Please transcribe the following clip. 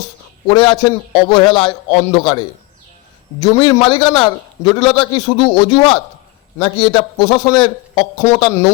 পড়ে আছেন অবহেলায়, অন্ধকারে। জমির মালিকানার জটিলতা কি শুধু অজুহাত, নাকি এটা প্রশাসনের অক্ষমতার?